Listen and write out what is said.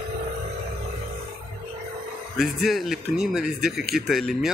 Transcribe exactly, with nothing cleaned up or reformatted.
Везде лепнина, везде какие-то элементы.